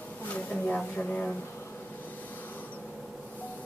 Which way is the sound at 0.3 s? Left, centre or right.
Centre.